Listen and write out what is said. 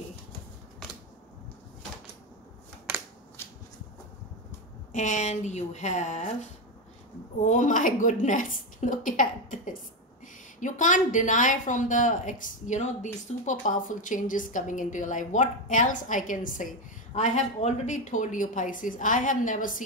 And you have, oh my goodness, look at this. You can't deny from the, you know, these super powerful changes coming into your life. What else I can say? I have already told you, Pisces, I have never seen.